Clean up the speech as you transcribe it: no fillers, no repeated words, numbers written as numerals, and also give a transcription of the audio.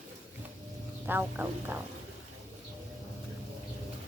Cow, cow, cow.